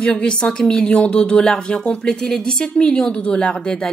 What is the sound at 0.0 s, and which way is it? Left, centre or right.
Speech, left.